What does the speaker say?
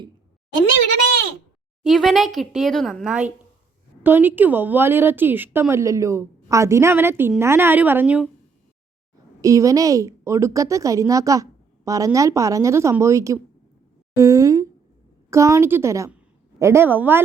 എന്നെ വിടണേ. ഇവനെ കിട്ടിയതു നന്നായി. തനിക്ക് വവ്വാലിറച്ചി ഇഷ്ടമല്ലല്ലോ. അതിനവനെ തിന്നാനാരു പറഞ്ഞു? ഇവനേ ഒടുക്കത്തെ കരിനാക്ക. പറഞ്ഞാൽ പറഞ്ഞത് സംഭവിക്കും. കാണിച്ചു തരാം. എടേ വവ്വാല.